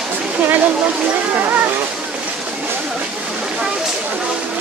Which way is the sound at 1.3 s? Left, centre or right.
Right.